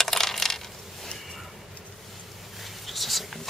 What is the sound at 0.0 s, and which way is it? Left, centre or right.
Coin, centre.